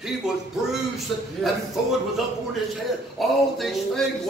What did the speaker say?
He was bruised, and thorn was up on his head. All these things.